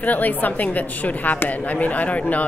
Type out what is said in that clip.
Definitely something that should happen. I mean, I don't know.